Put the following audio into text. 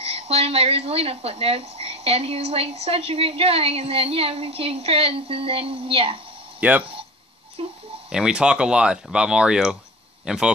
One of my Rosalina Flipnotes, and he was like, such a great drawing, and then, yeah, we became friends, and then, yeah. Yep. And we talk a lot about Mario and